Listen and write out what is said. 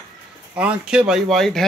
आंखें भाई वाइट है।